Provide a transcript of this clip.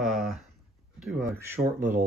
Do a short little